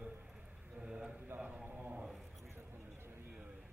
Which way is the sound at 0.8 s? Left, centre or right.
Centre.